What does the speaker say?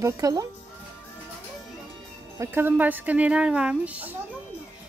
Bakalım. Bakalım başka neler varmış. Alalım mı?